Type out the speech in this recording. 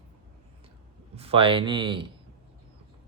ไฟนี่